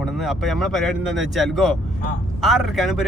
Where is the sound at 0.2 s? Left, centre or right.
Centre.